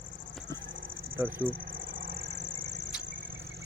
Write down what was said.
ઉતરશું.